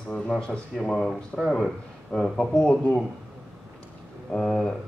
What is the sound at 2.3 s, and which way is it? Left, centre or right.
Speech, centre.